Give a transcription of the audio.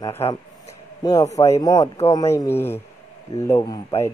นะครับ เมื่อไฟมอดก็ไม่มี ลมไป